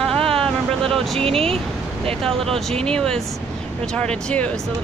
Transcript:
Remember little Jeannie? They thought little Jeannie was retarded too. It was the little